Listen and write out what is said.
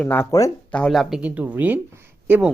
না করেন, তাহলে আপনি কিন্তু ঋণ এবং